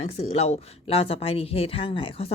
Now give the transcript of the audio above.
นังสือเราจะไปในทิศทางไหนข้อ